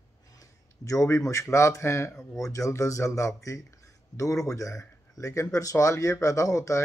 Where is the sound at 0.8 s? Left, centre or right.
Left.